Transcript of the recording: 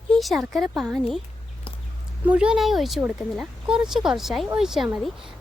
ഈ ശർക്കര പാനി മുഴുവനായി ഒഴിച്ചു കൊടുക്കുന്നില്ല, കുറച്ച് കുറച്ചായി ഒഴിച്ചാൽ മതി.